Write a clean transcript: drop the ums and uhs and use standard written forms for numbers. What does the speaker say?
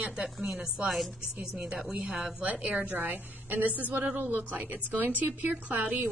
A slide, excuse me, that we have let air dry, and this is what it'll look like. It's going to appear cloudy.